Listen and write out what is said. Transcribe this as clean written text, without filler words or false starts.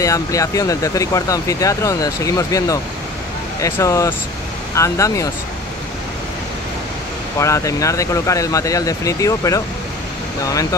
De ampliación del tercer y cuarto anfiteatro, donde seguimos viendo esos andamios para terminar de colocar el material definitivo, pero de momento.